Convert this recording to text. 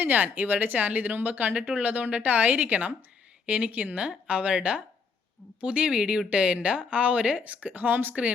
ഞാൻ ഇവരുടെ ചാനൽ ഇതിനു മുമ്പ് കണ്ടിട്ടുള്ളത് കൊണ്ടിട്ടായിരിക്കണം എനിക്കിന്ന് അവരുടെ പുതിയ വീഡിയോ ഇട്ടതിന്റെ ആ ഒരു ഹോം സ്ക്രീൻ.